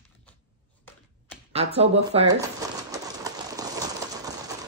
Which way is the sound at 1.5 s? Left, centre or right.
Right.